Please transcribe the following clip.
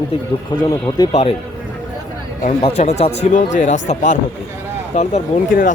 দুঃখজনক হতে পারে, কারণ বাচ্চাটা চাচ্ছিল যে রাস্তা পার হতে, তাহলে তার বোনকে নিয়ে।